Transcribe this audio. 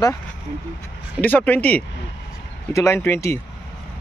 Etu sob 20. Etu line 20.